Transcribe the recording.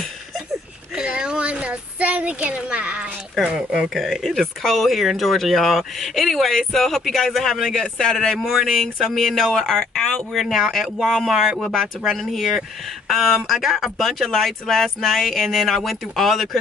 Because I don't want no sun to get in my eye. Oh, okay. It's just cold here in Georgia, y'all. Anyway, so hope you guys are having a good Saturday morning. So me and Noah are out. We're now at Walmart. We're about to run in here. I got a bunch of lights last night, and then I went through all the